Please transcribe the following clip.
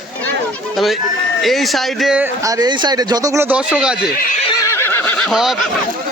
তবে এই সাইডে আর এই সাইডে যতগুলো দর্শক আছে সব।